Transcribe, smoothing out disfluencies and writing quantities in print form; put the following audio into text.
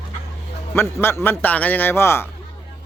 มันต่างกันยังไงพ่อ?